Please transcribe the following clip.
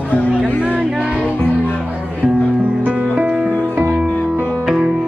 Come on, guys.